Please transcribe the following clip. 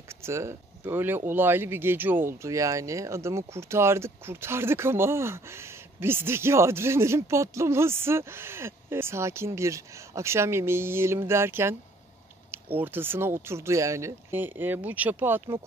Böyle olaylı bir gece oldu yani. Adamı kurtardık kurtardık ama bizdeki adrenalin patlaması. Sakin bir akşam yemeği yiyelim derken ortasına oturdu yani. Bu çapa atma.